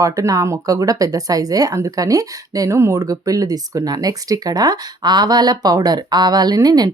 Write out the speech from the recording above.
నా మొక్క కూడా పెద్ద సైజే, అందుకని నేను 3 గుప్పిళ్ళు తీసుకున్నా. నెక్స్ట్ ఇక్కడ ఆవాల పౌడర్, ఆవాలని నేను